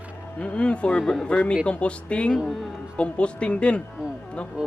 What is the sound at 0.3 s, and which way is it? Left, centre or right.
Speech, centre.